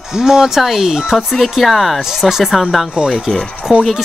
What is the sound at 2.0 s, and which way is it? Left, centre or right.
Speech, centre.